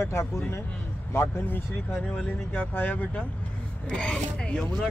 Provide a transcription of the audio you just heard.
ठाकुर ने, माखन मिश्री खाने वाले ने क्या खाया बेटा? यमुना।